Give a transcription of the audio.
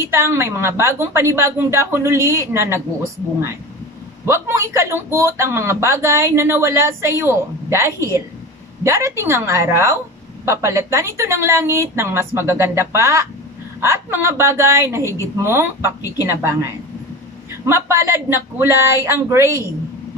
May mga bagong panibagong dahon uli na nag-uusbungan. Huwag mong ikalungkot ang mga bagay na nawala sa iyo dahil darating ang araw, papalitan ito ng langit ng mas magaganda pa at mga bagay na higit mong pakikinabangan. Mapalad na kulay ang gray.